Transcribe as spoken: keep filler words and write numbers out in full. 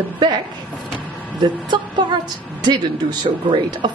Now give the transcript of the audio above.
The back, the top part didn't do so great. Of